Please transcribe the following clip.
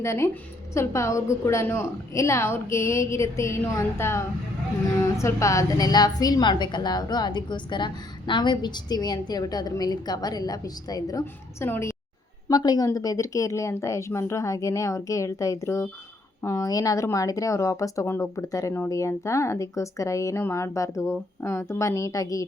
ಸ್ವಲ್ಪ ಅವ್ರಿಗೂ ಕೂಡ ಎಲ್ಲ ಅವ್ರಿಗೆ ಹೇಗಿರುತ್ತೆ ಏನು ಅಂತ ಸ್ವಲ್ಪ ಅದನ್ನೆಲ್ಲ ಫೀಲ್ ಮಾಡಬೇಕಲ್ಲ ಅವರು, ಅದಕ್ಕೋಸ್ಕರ ನಾವೇ ಬಿಚ್ತೀವಿ ಅಂತ ಹೇಳ್ಬಿಟ್ಟು ಅದ್ರ ಮೇಲಿನ ಕವರೆಲ್ಲ ಬಿಚ್ತಾಯಿದ್ರು. ಸೊ ನೋಡಿ, ಮಕ್ಕಳಿಗೆ ಒಂದು ಬೆದರಿಕೆ ಇರಲಿ ಅಂತ ಯಜಮಾನ್ರು ಹಾಗೇ ಅವ್ರಿಗೆ ಹೇಳ್ತಾಯಿದ್ರು, ಏನಾದರೂ ಮಾಡಿದರೆ ಅವ್ರು ವಾಪಸ್ ತೊಗೊಂಡು ಹೋಗ್ಬಿಡ್ತಾರೆ ನೋಡಿ ಅಂತ. ಅದಕ್ಕೋಸ್ಕರ ಏನೂ ಮಾಡಬಾರ್ದು, ತುಂಬ ನೀಟಾಗಿ.